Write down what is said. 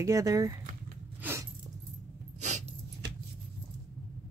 Together.